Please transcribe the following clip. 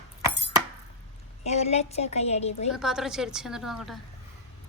കയ്യടി പോയി. പാത്രം ചെരിച്ച് എന്നിട്ട് നോക്കട്ടെ.